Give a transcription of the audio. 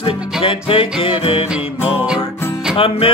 Can't take it anymore. A